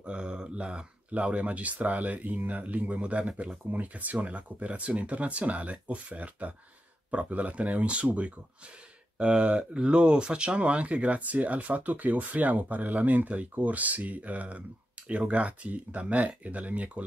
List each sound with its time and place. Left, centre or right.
0.0 s speech: centre